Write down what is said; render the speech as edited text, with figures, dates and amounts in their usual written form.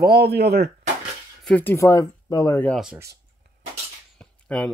All the other 55 Bel Air gassers. And